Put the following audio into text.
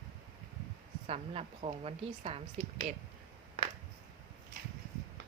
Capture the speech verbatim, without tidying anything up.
สำหรับของวันที่ สามสิบเอ็ด